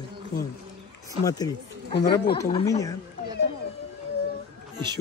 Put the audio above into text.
Вон, смотри, он работал у меня. Еще.